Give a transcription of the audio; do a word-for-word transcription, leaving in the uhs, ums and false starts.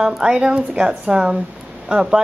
Um, items. I got some uh,